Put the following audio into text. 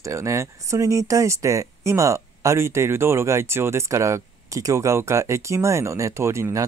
たよね。それに対して今歩いている道路が一応ですから、桔梗が丘駅前のね、通りにな